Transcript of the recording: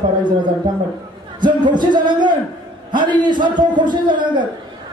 रायजो राजा नोंथांमोन, जों खौसे जानांगोन, हारिनि सार्थआव खौसे जानांगोन।